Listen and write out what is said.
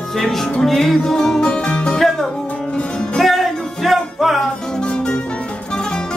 Ser escolhido, cada um tem o seu fado.